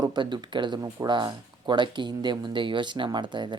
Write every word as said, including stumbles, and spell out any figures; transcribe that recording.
ರೂಪಾಯಿ ದುಡ್ಡು ಕೇಳಿದ್ರು ಕೂಡ ಕೊಡೋಕ್ಕೆ ಹಿಂದೆ ಮುಂದೆ ಯೋಚನೆ ಮಾಡ್ತಾ ಇದ್ದಾರೆ.